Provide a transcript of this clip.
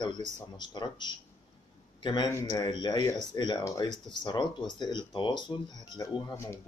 لو لسه ما اشتركش. كمان لأي أسئلة أو أي استفسارات وسائل التواصل هتلاقوها موجودة.